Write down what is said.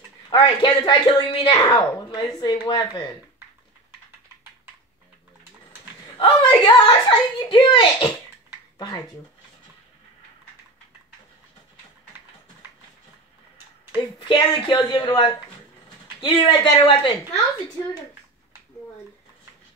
Alright, Camden, try killing me now with my same weapon. Oh my gosh, how did you do it? Behind you. If Camden kills you, I'm gonna give me my better weapon. That was a 2 against 1.